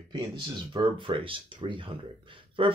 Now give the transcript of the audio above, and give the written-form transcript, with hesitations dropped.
And this is verb phrase 300. Verb